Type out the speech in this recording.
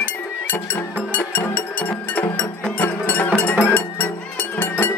(no speech)